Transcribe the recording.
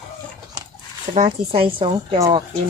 สบาสิใส่สองจอกอยู่